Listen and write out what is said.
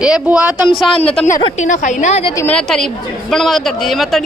ये बुआ, तम सांझ ने तमने रोटी ना खाई ना, जती मैंने थारी बनवा कर दी, मैं।